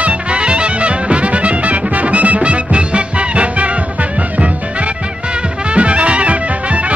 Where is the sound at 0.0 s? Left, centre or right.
Right.